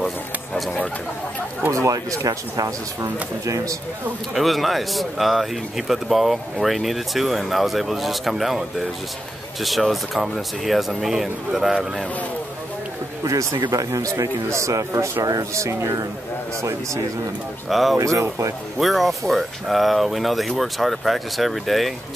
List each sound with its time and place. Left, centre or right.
1.7 s speech: right
4.3 s speech: centre
13.3 s speech: right
17.6 s speech: centre
17.9 s speech: right
18.8 s speech: centre